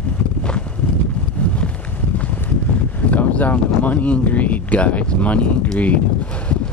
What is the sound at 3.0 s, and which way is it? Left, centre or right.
Speech, left.